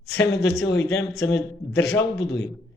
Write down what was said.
Це ми до цього йдемо, це ми державу будуємо.